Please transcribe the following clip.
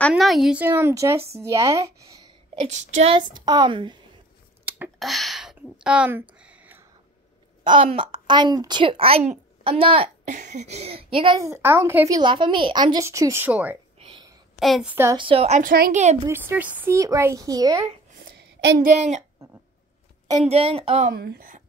I'm not using them just yet. It's just, I'm not, you guys, I don't care if you laugh at me, I'm just too short and stuff. So I'm trying to get a booster seat right here, and then,